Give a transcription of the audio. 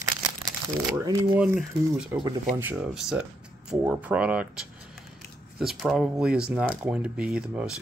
For anyone who's opened a bunch of set 4 product, this probably is not going to be the most